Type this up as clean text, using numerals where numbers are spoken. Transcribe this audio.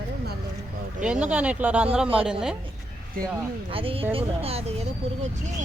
మళ్ళీ ఇంకోటి. ఎందుకని ఇట్లా రంధ్రం పడింది? అది తెగులు కాదు, ఏదో పురుగు వచ్చి.